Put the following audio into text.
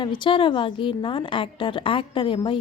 ವಿಚಾರವಾಗಿ ನಾನ್ actor actor ಎಂಬ.